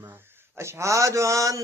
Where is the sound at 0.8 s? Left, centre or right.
Right.